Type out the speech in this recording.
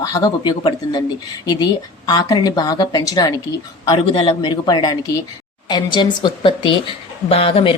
బాగా ఉపయోగపడుతుందండి. ఇది ఆకలిని బాగా పెంచడానికి, అరుగుదల మెరుగుపడడానికి, ఎంజైమ్స్ ఉత్పత్తి బాగా.